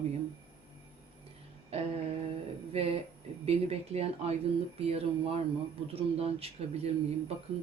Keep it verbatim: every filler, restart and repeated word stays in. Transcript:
Mıyım? Ee, ve beni bekleyen aydınlık bir yarın var mı? Bu durumdan çıkabilir miyim? Bakın.